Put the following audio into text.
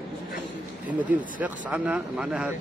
في مدينة صفاقس عندنا معناها.